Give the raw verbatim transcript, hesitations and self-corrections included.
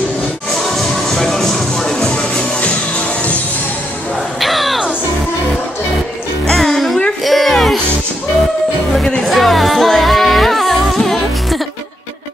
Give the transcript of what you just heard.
And we're finished! Look at these gorgeous ladies.